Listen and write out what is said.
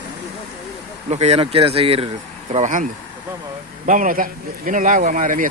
Los que ya no quieren seguir trabajando. Vámonos, vino el agua, madre mía.